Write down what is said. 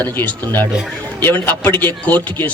చేస్తున్నాడు. ఏమంటే అప్పటికే కోర్టు కేసు.